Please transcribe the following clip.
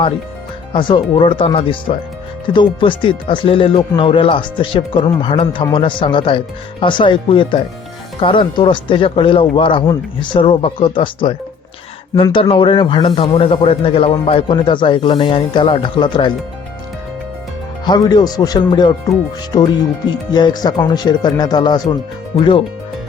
असं ओरडताना दिसतोय. तिथं उपस्थित असलेले लोक नवऱ्याला हस्तक्षेप करून भांडण थांबवण्यास सांगत आहेत असं ऐकू येत आहे, कारण तो रस्त्याच्या कडेला उभा राहून हे सर्व बघत असतोय. नंतर नवऱ्याने भांडण थांबवण्याचा प्रयत्न केला, पण बायकोने त्याचं ऐकलं नाही आणि त्याला ढकलत राहिली. हा व्हिडिओ सोशल मीडियावर true story UP या एक्स अकाउंटने शेअर करण्यात आला असून व्हिडिओ.